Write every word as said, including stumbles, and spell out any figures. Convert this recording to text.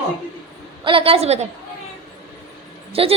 ઓલા કાચ બતા. જો.